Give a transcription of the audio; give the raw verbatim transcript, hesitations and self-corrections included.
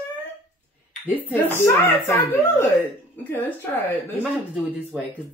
This tastes good. The shots are good. Okay, let's try it. Let's you might have to do it this way because.